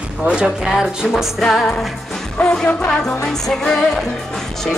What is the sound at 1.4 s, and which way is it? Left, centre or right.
Music, centre.